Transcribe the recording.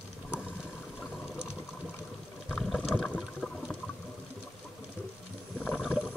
(no speech)